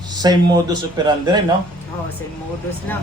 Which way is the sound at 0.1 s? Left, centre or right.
Centre.